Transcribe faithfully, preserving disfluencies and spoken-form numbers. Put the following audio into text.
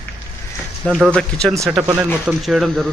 దాని తర్వాత kitchen setup అనేది మొత్తం చేయడం జరుగుతుంది.